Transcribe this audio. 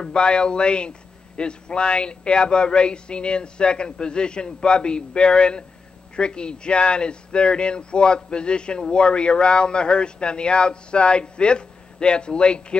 By a length is Flying ABBA racing in second position. Bubby Barron. Tricky John is third in fourth position. Warrior Almahurst on the outside fifth. That's Lake Kill.